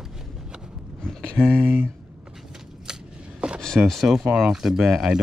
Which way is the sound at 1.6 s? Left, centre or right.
Right.